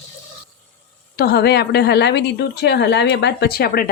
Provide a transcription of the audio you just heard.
તો હવે આપણે હલાવી દીધું છે. હલાવ્યા બાદ પછી આપણે